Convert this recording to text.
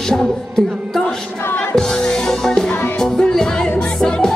Ты кошка, гуляет.